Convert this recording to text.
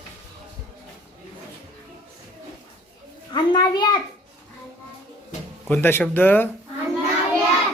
अन्नाव्यात. कोणता शब्द?